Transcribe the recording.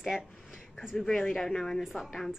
It because we really don't know when this lockdown's